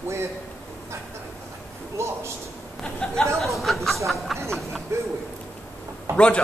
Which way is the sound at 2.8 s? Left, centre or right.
Centre.